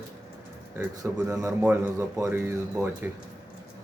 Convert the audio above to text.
Як все буде нормально, запарю її з баті.